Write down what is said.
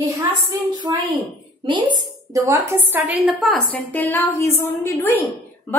He has been trying means the work has started in the past and till now he is only doing.